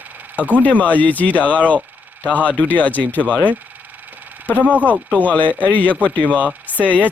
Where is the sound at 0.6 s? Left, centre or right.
Left.